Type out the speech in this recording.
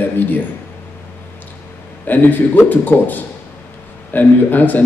Media. And if you go to court and you ask an